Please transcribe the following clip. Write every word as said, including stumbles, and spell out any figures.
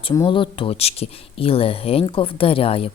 Молоточки і легенько вдаряє.